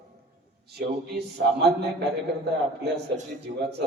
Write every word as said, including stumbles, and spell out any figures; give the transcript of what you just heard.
शेवटी सामान्य कार्यकर्ता आपल्यासाठी जीवाचं.